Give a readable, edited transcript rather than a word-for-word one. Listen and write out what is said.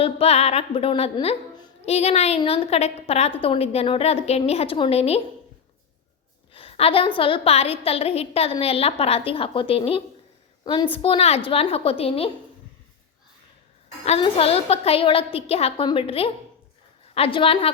ಸ್ವಲ್ಪ ಆರಾಕೆ ಬಿಡೋಣ ಅದನ್ನ. ಈಗ ನಾ ಇನ್ನೊಂದು ಕಡೆ ಪರಾತ ತೊಗೊಂಡಿದ್ದೆ ನೋಡ್ರಿ, ಅದಕ್ಕೆ ಎಣ್ಣೆ ಹಚ್ಕೊಂಡೇನಿ. ಅದೇ ಒಂದು ಸ್ವಲ್ಪ ಆರಿತ್ತಲ್ರಿ ಹಿಟ್ಟು, ಅದನ್ನ ಎಲ್ಲ ಪರಾತಿಗೆ ಹಾಕೋತೀನಿ. ಒಂದು ಸ್ಪೂನ ಅಜ್ವಾನ್ ಹಾಕೋತೀನಿ. ಅದನ್ನ ಸ್ವಲ್ಪ ಕೈ ಒಳಗೆ ತಿಕ್ಕಿ ಹಾಕೊಂಬಿಡ್ರಿ. ಅಜ್ವಾನ್.